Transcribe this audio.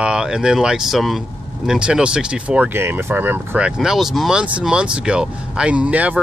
And then like some Nintendo 64 game, if I remember correct. And that was months and months ago. I never